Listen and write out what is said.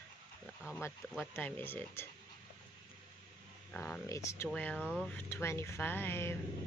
What time is it? It's 12:25.